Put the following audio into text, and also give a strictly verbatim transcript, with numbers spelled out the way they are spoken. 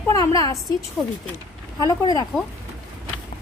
এরপর আমরা আসছি ছবিতে, ভালো করে দেখো।